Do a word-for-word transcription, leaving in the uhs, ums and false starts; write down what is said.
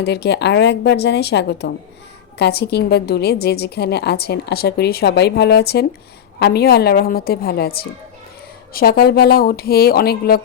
আপনাদেরকে আরও একবার জানাই স্বাগতম। কাছে কিংবা দূরে যে যেখানে আছেন, আশা করি সবাই ভালো আছেন। আমিও আল্লাহর রহমতে ভালো আছি। সকালবেলা উঠে অনেকগুলো।